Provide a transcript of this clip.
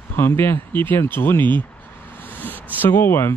旁边一片竹林。吃过晚。